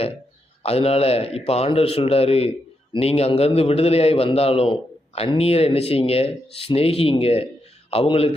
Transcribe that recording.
அதனால இப்போ ஆண்டவர் சொல்கிறாரு, நீங்கள் அங்கேருந்து விடுதலையாகி வந்தாலும் அந்நியரை என்ன செய்யுங்க, சிநேகிங்க. அவங்களுக்கு.